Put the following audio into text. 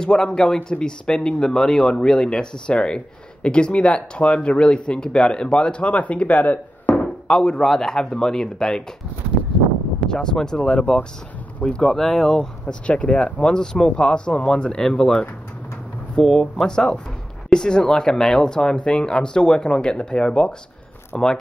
Is what I'm going to be spending the money on really necessary? It gives me that time to really think about it. And by the time I think about it, I would rather have the money in the bank. Just went to the letterbox. We've got mail. Let's check it out. One's a small parcel and one's an envelope for myself. This isn't like a mail time thing. I'm still working on getting the PO box. I might